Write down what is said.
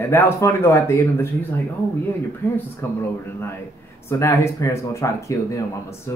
And that was funny though. At the end of the show, he's like, "Oh yeah, your parents is coming over tonight." So now his parents gonna try to kill them, I'm assuming.